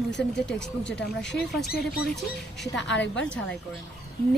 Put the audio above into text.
উইলসনের যে text book যেটা আমরা সেই ফার্স্ট ইয়ারে পড়েছি সেটা আরেকবার ঝালাই করে নাও।